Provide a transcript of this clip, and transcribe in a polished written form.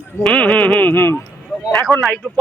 হুম হুম হুম হুম এখন না, একটু।